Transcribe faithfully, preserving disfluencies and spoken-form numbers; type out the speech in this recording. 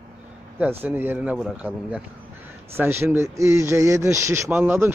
Gel seni yerine bırakalım gel. Sen şimdi iyice yedin, şişmanladın.